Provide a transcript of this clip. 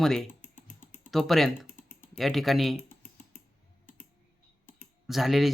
मध्ये तोपर्यंत या ठिकाणी झालेले.